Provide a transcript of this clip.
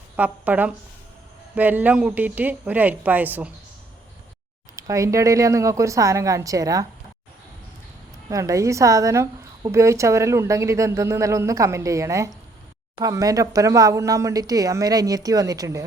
പപ്പടം, വെല്ലം കൂട്ടിയിട്ട് ഒരു അരിപ്പായസവും. അപ്പം അതിന്റെ ഇടയിൽ ഞാൻ നിങ്ങൾക്കൊരു സാധനം കാണിച്ചു തരാം. വേണ്ട, ഈ സാധനം ഉപയോഗിച്ചവരെല്ലാം ഉണ്ടെങ്കിൽ ഇതെന്തെന്ന് ഒന്ന് കമൻറ്റ് ചെയ്യണേ. അപ്പം അമ്മേന്റെ ഒപ്പരം വാവുണ്ണാൻ വേണ്ടിയിട്ട് അമ്മേന്റെ അനിയത്തി വന്നിട്ടുണ്ട്.